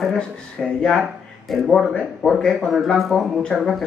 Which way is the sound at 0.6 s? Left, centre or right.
Centre.